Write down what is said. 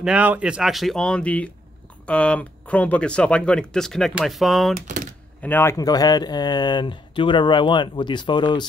Now it's actually on the Chromebook itself. I can go ahead and disconnect my phone, and now I can go ahead and do whatever I want with these photos.